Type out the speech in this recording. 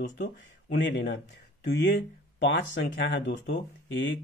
दोस्तों उन्हें लेना है। तो ये 5 संख्या है दोस्तों, 1।